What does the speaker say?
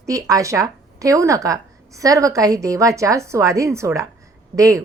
ती आशा ठेवू नका. सर्व काही देवाच्या स्वाधीन सोडा. देव.